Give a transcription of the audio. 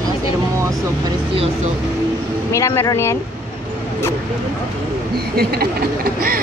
Hermoso, precioso. Mírame, Roniel.